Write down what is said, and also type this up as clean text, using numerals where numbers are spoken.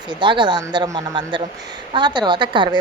ఫిదా కదా అందరం మనమందరం. ఆ తర్వాత.